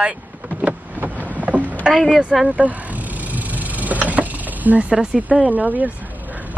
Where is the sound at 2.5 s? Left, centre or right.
Right.